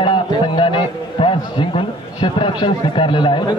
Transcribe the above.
संघाने टॉस जिंकून क्षेत्ररक्षण स्वीकारलेलं आहे.